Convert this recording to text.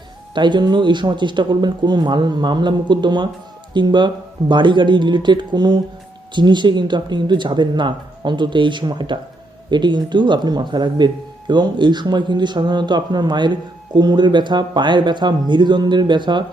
তাই জন্য এই সময় চেষ্টা করবেন কোনো মামলা মোকদ্দমা কিংবা বাড়ি গাড়ি রিলেটেড কোনো জিনিসে কিন্তু আপনি কিন্তু যাবেন না অন্তত এই সময়টা, এটি কিন্তু আপনি মাথায় রাখবেন। এবং এই সময় কিন্তু সাধারণত আপনার মায়ের কোমরের ব্যথা, পায়ের ব্যথা, মেরুদণ্ডের ব্যথা।